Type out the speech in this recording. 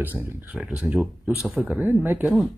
हैं, जो राइटर्स हैं, जो सफ़र कर रहे हैं। मैं कह रहा हूँ।